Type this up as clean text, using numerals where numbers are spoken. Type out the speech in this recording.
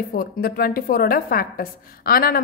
4, இந்த 24ஓட ஃபேக்டர்ஸ். ஆனால் நம்ம